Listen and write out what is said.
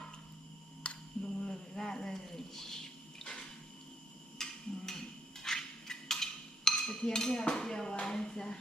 ลงเลยราดเลย กระเทียมที่เราเจียวไว้นะจ๊ะ